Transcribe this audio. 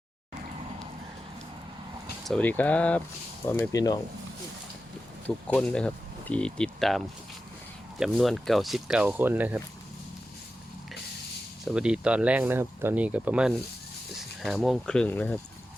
สวัสดีครับพ่อแม่พี่น้อง ทุกคนนะครับที่ติดตาม จำนวน99คนนะครับ สวัสดีตอนแรกนะครับ ตอนนี้ก็ประมาณ5 โมงครึ่งนะครับ